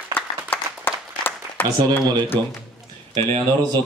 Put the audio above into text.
Assalomu alaykum. Eleonora.